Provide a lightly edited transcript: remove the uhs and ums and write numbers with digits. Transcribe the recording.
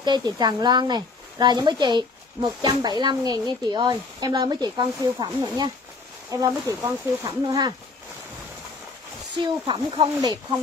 Ok chị Trần Loan này. Rồi những mấy chị 175 ngàn nha chị ơi. Em lên mấy chị con siêu phẩm nữa nha. Em lên mấy chị con siêu phẩm nữa ha. Siêu phẩm không đẹp không.